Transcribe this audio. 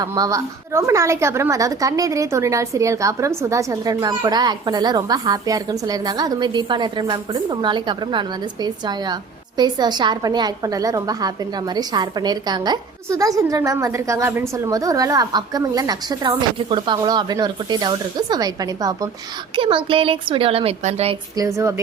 அம்மாவா. ரொம்ப நாளைக்கு அப்புறம், அதாவது கண்ணெதிரே தோன்றினால் சீரியலுக்கு அப்புறம் சுதா சந்திரன் மேம் கூட ஆக்ட் பண்ணல ரொம்ப ஹாப்பியா இருக்குன்னு சொல்லியிருந்தாங்க. அதுவுமே தீபா நேத்ரன் மேம் கூட ரொம்ப நாளைக்கு அப்புறம் நான் வந்து ஸ்பேஸ் ஷேர் பண்ணி ஆக்ட் பண்ணதுல ரொம்ப ஹாப்பின்ற மாதிரி ஷேர் பண்ணியிருக்காங்க. சுதா சந்திரன் மேம் வந்திருக்காங்க அப்படின்னு சொல்லும்போது ஒருவேளை அப்கமிங்ல நட்சத்திராவும் என்ட்ரி கொடுப்பாங்களோ அப்படின்னு ஒரு குட்டி டவுட் இருக்கு. ஸோ வெயிட் பண்ணி பார்ப்போம். ஓகே மக்களே, நெக்ஸ்ட் வீடியோவில் மீட் பண்ணுறேன். எக்ஸ்க்ளூசிவ்.